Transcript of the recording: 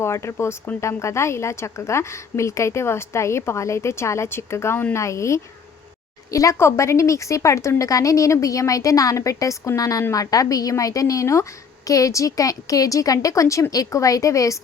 Water పోసుకుంటాం కదా, ఇలా చక్కగా మిల్క్ అయితే వస్తాయి. పాలు అయితే చాలా చిక్కగా ఉన్నాయి. ఇలా కొబ్బరిని మిక్సీ పడుతుండగానే నేను బియ్యం అయితే నానబెట్టేసుకున్నాను అనమాట. బియ్యం అయితే నేను కేజీ కంటే కొంచెం ఎక్కువ అయితే.